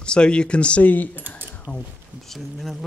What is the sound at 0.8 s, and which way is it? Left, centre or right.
Speech, left.